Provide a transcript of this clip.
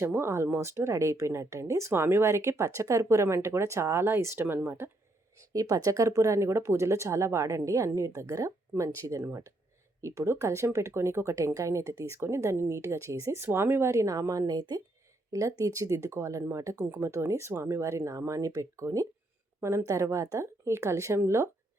Almost ready అయిపోయినట్టండి. స్వామివారికి పచ్చకర్పూరం అంటే కూడా చాలా ఇష్టం అనమాట. ఈ పచ్చకర్పూరాన్ని కూడా పూజలో చాలా వాడండి, అన్ని దగ్గర మంచిదనమాట. ఇప్పుడు కలశం పెట్టుకొని ఒక టెంకాయని అయితే తీసుకొని దాన్ని నీట్గా చేసి స్వామివారి నామాన్ని అయితే ఇలా తీర్చిదిద్దుకోవాలన్నమాట. కుంకుమతోని స్వామివారి నామాన్ని పెట్టుకొని మనం తర్వాత ఈ కలశంలో